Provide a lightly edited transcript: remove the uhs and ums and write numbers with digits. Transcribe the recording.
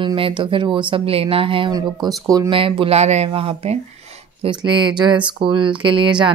में, तो फिर वो सब लेना है। उन लोग को स्कूल में बुला रहे हैं वहाँ पे, तो इसलिए जो है स्कूल के लिए जाना।